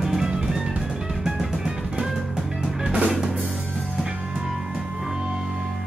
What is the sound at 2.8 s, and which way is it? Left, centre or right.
Music, right.